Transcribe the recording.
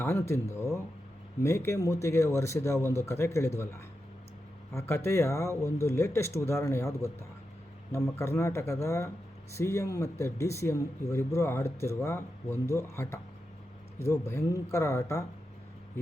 ತಾನು ತಿಂದು ಮೇಕೆ ಮೂತಿಗೆ ಒರೆಸಿದ ಒಂದು ಕತೆ ಕೇಳಿದ್ವಲ್ಲ, ಆ ಕತೆಯ ಒಂದು ಲೇಟೆಸ್ಟ್ ಉದಾಹರಣೆ ಯಾವುದು ಗೊತ್ತಾ? ನಮ್ಮ ಕರ್ನಾಟಕದ CM ಮತ್ತು DCM ಇವರಿಬ್ಬರು ಆಡುತ್ತಿರುವ ಒಂದು ಆಟ. ಇದು ಭಯಂಕರ ಆಟ.